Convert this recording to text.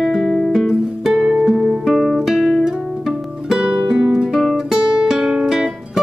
(no speech)